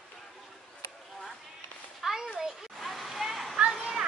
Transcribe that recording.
Are you waiting?